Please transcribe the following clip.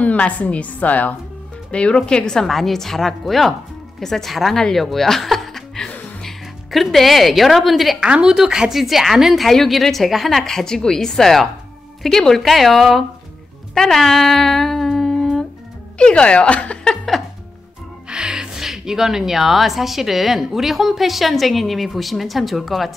맛은 있어요. 네, 요렇게 그래서 많이 자랐고요. 그래서 자랑하려고요. 그런데 여러분들이 아무도 가지지 않은 다육이를 제가 하나 가지고 있어요. 그게 뭘까요? 따란! 이거요. 이거는요, 사실은 우리 홈패션쟁이님이 보시면 참 좋을 것 같은데.